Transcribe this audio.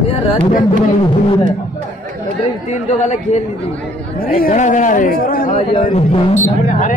तीन तो वाला खेल ली। घणा घणा रे।